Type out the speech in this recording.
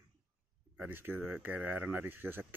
A rischio, che erano a rischio.